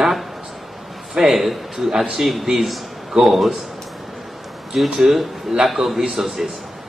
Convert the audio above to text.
Not fail to achieve these goals due to lack of resources.